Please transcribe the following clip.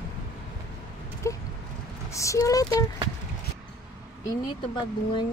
Oke, see you later. Ini tempat bunganya.